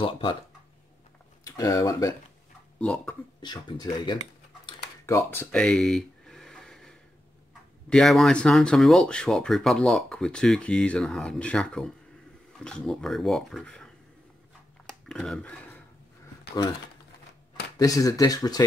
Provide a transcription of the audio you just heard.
Lock pad. Went a bit lock shopping today again. Got a DIY time Tommy Walsh waterproof padlock with two keys and a hardened shackle. Doesn't look very waterproof. This is a disc retainer.